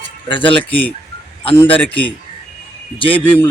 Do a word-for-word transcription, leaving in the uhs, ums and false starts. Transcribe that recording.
ప్రజలకి అందరికీ జై భీములు.